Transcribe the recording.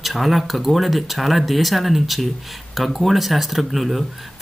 చాలా దేశాల నుంచి ఖగోళ శాస్త్రజ్ఞులు.